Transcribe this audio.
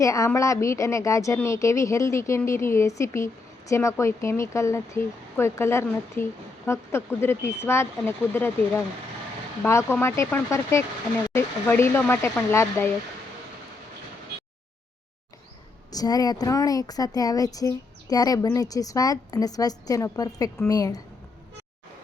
આમળા, bit અને ગાજરની એક એવી હેલ્ધી કેન્ડીની રેસીપી, જેમાં કોઈ કેમિકલ નથી, કોઈ કલર નથી, ફક્ત કુદરતી સ્વાદ અને કુદરતી રંગ. બાળકો માટે પણ પરફેક્ટ અને વડીલો માટે પણ લાભદાયક. જ્યારે આ ત્રણેય એકસાથે આવે છે, ત્યારે બને છે સ્વાદ અને સ્વાસ્થ્યનો પરફેક્ટ મેળ.